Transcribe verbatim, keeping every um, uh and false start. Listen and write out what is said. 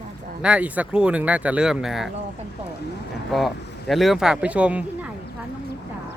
น่าอีกสักครู่หนึ่งน่าจะเริ่มนะฮะ รอกันก่อนนะ ก็อย่าลืมฝากไปชม ที่ไหนคะน้องนุชจ๋า